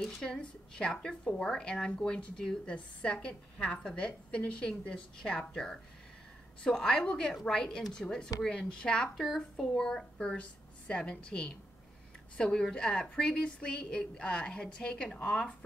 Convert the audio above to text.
Galatians chapter 4, and I'm going to do the second half of it, finishing this chapter. So I will get right into it. So we're in chapter 4, verse 17. So we were previously, it had taken off.